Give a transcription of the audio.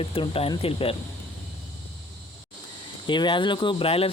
ఉంటాయని తెలిపారు. ఈ వ్యాధులకు బ్రాయిలర్.